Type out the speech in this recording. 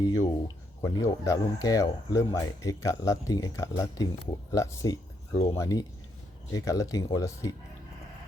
อยู่ ขนนิโอดาวร่มแก้ว เริ่มใหม่ Ekarattiṃ ekarattiṃ orasi lomāni. Ekarattiṃ orasi.